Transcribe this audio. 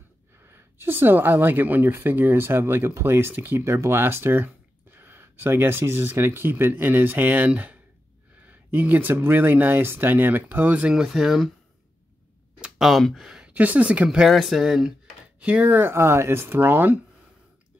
Just so I like it when your figures have like a place to keep their blaster. So I guess he's just going to keep it in his hand. You can get some really nice dynamic posing with him. Just as a comparison, here is Thrawn.